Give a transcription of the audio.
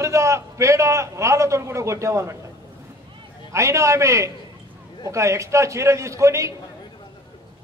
బురద పేడ రాళ్లతో కూడా కొట్టేవాళ్ళంట. అయినా ఆమె ఒక ఎక్స్ట్రా చీర తీసుకొని.